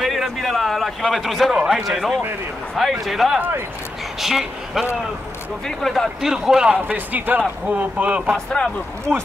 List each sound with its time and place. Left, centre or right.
0.0 s a man's voice: centre
3.3 s speech: right
4.2 s a man's voice: centre
6.2 s a man's voice: centre
6.9 s speech: right
8.3 s speech: centre